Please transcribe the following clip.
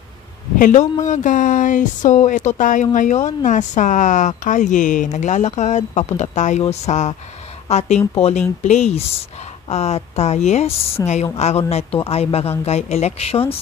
Hello mga guys! So ito tayo ngayon, nasa kalye, naglalakad, papunta tayo sa ating polling place. At yes, ngayong araw na ito ay barangay elections.